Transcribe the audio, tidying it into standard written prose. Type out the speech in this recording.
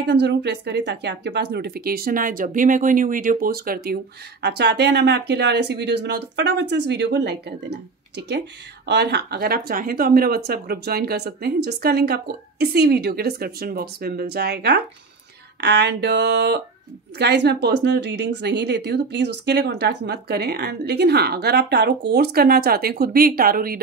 Icon जरूर press करें ताकि आपके पास नोटिफिकेशन आए जब भी मैं कोई new video post करती हूँ। आप चाहते हैं ना मैं आपके लिए और ऐसी वीडियोस बनाऊँ तो फटाफट से इस वीडियो को लाइक कर देना है, ठीक है। और हाँ, अगर आप चाहें तो आप मेरा WhatsApp group join कर सकते हैं जिसका लिंक आपको इसी वीडियो के डिस्क्रिप्शन बॉक्स में मिल जाएगा। एंड गाइज, मैं पर्सनल रीडिंग्स नहीं लेती हूँ तो प्लीज़ उसके लिए कांटेक्ट मत करें। एंड लेकिन हाँ, अगर आप टारो कोर्स करना चाहते हैं, खुद भी एक टारो रीडर।